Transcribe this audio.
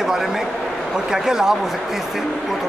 बारे में और क्या क्या लाभ हो सकते हैं इससे, वो।